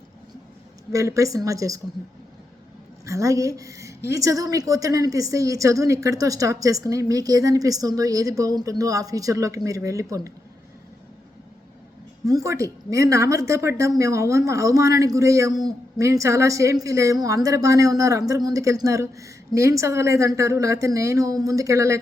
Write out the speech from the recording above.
వెళ్ళిపోయి సినిమా చేసుకుంటున్నారు. అలాగే ఈ చదువు మీకు ఒత్తిడి అనిపిస్తే ఈ చదువుని ఇక్కడితో స్టాప్ చేసుకుని మీకు ఏదనిపిస్తుందో, ఏది బాగుంటుందో ఆ ఫ్యూచర్లోకి మీరు వెళ్ళిపోండి. ఇంకోటి, మేము నామర్ధపడ్డాం, మేము అవమానానికి గురయ్యాము, మేము చాలా షేమ్ ఫీల్ అయ్యాము, అందరు బాగానే ఉన్నారు, అందరూ ముందుకెళ్తున్నారు, నేను చదవలేదంటారు, లేకపోతే నేను ముందుకెళ్ళలేక.